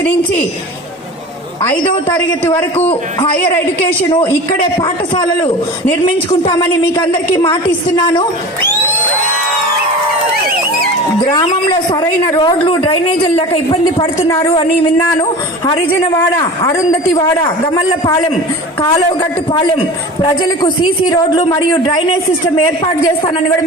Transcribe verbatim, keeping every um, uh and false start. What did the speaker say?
నుంచి ఐదో తరగతి వరకు హైయర్ ఎడ్యుకేషన్ ఇక్కడే పాఠశాలలు నిర్మించుకుంటామని మీకు అందరికీ మాట ఇస్తున్నాను. గ్రామంలో సరైన రోడ్లు, డ్రైనేజీలు లేక ఇబ్బంది పడుతున్నారు అని విన్నాను. హరిజనవాడ, అరుంధతివాడ, గమల్లపాలెం, కాలువగట్టుపాలెం ప్రజలకు సీసీ రోడ్లు మరియు డ్రైనేజ్ సిస్టమ్ ఏర్పాటు చేస్తానని కూడా.